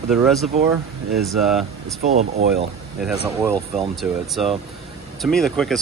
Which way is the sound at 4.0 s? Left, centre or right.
Centre.